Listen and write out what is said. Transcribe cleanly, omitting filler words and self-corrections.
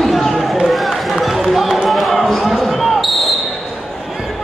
Please report to the podium.